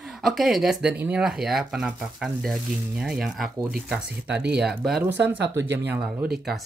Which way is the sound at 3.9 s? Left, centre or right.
Centre.